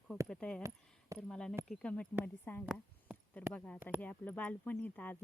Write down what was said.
खोपं तयार, तर मला नक्की कमेंटमध्ये सांगा. तर बघा आता हे आपलं बालपण इथं आज.